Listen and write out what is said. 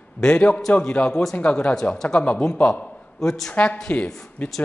매력적이라고 생각을 하죠. 잠깐만, 문법. attractive 밑줄.